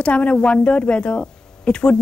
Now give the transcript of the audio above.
Time and I wondered whether it would